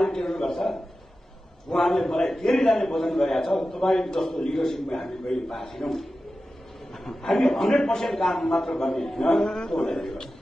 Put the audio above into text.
Terror गर्छ। उहाँहरूले मलाई धेरैजनाले वचन गरेका छ, तपाईँ जस्तो लिडरसिपमा हामी कहिले पाएको छैनौँ, हामी 100% काम मात्र गर्ने होइन, त्योभन्दा धेरै गर्छौँ।